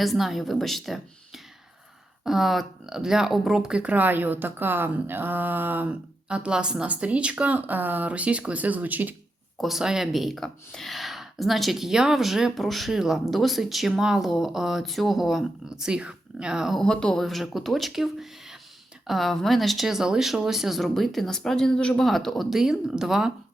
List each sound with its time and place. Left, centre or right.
0.0 s speech: centre; by 6.0 s right
6.2 s speech: centre
9.6 s speech: centre
16.7 s speech: centre